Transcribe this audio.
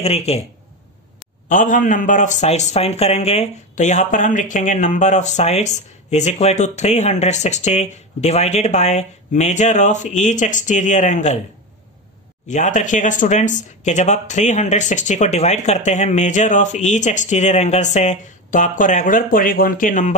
Degree के। अब हम number of sides find करेंगे, तो यहाँ पर हम लिखेंगे number of sides is equal to 360 divided by measure of each exterior angle. याद रखिएगा स्टूडेंट्स कि जब आप 360 को डिवाइड करते हैं measure of each exterior angle से, तो आपको रेगुलर पॉलीगॉन की नंबर